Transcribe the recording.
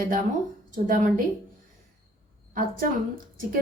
చేద్దాము చూద్దామండి. అచ్చం చికెన్.